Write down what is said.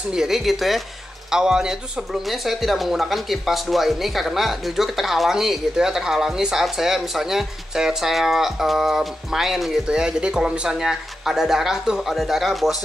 Sendiri gitu ya. Awalnya itu sebelumnya saya tidak menggunakan kipas dua ini karena jujur terhalangi gitu ya, terhalangi saat saya misalnya saya main gitu ya. Jadi kalau misalnya ada darah tuh, ada darah bos.